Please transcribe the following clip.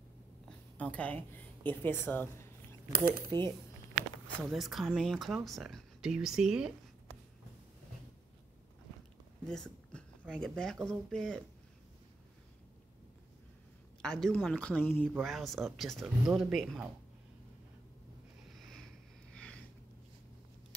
Okay, if it's a good fit. So let's come in closer. Do you see it? Let's bring it back a little bit. I do want to clean these brows up just a little bit more.